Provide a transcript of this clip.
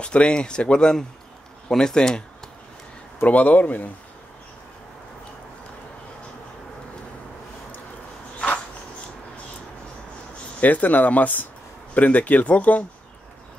Mostré, ¿se acuerdan? Con este probador, miren. Este nada más prende aquí el foco.